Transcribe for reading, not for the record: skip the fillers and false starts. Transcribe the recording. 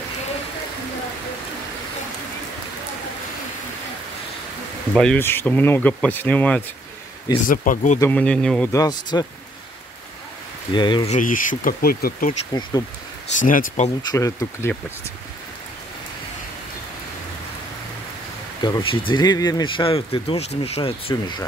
Боюсь, что много поснимать из-за погоды мне не удастся. Я уже ищу какую-то точку, чтобы снять получше эту крепость. Короче, деревья мешают, и дождь мешает, все мешает.